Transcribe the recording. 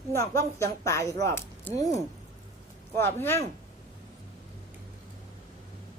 พี่น้องฟังเสียงปลาอีกรอบ กรอบแฮง